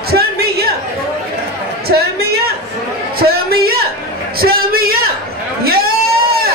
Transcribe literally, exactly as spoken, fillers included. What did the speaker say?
Turn me up. Turn me up. Turn me up. Turn me up. Yeah!